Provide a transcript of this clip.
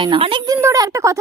না। অনেকদিন ধরে একটা কথা।